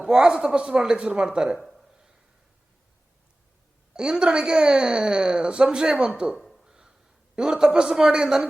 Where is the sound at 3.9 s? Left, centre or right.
Centre.